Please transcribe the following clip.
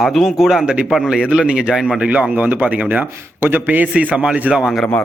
அதுவும் கூட அந்த டிபார்ட்மெண்ட்டில் எதில் நீங்கள் ஜாயின் பண்ணுறீங்களோ அங்கே வந்து பார்த்தீங்க அப்படின்னா கொஞ்சம் பேசி சமாளித்து தான் வாங்குற மாதிரி.